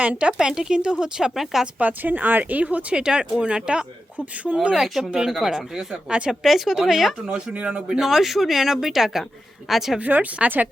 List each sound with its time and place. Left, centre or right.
0.0 s speech: right
1.8 s speech: right
2.9 s speech: centre
6.4 s speech: centre
7.3 s speech: right
7.9 s speech: centre
10.0 s speech: right